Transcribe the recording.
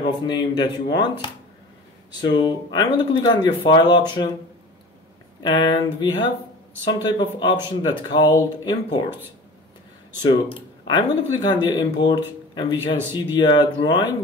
Of name that you want. So I'm going to click on the file option, and we have some type of option that called import. So I'm going to click on the import, and we can see the drawing.